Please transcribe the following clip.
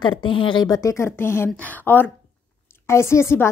करते हैं, गीबतें करते हैं और ऐसी ऐसी बात।